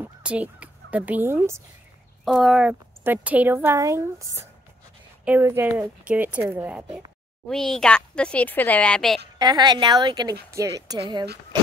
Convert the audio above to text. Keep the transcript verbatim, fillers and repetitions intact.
Take the beans or potato vines, and we're gonna give it to the rabbit. We got the food for the rabbit. Uh-huh, now we're gonna give it to him.